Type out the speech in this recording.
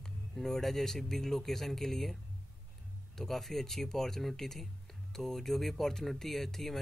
नोएडा जैसी big location के लिए तो काफ़ी अच्छी अपॉर्चुनिटी थी। तो जो भी अपॉर्चुनिटी थी।